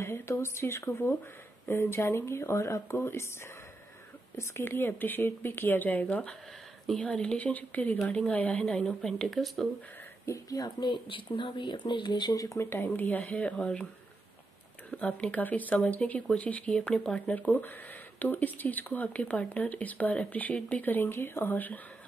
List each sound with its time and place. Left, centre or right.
0.0 s speech: left
4.4 s speech: left
8.0 s speech: centre
8.3 s speech: centre
8.6 s speech: centre
10.2 s speech: left
10.8 s speech: left
12.4 s speech: left; by 13.8 s centre
14.9 s speech: centre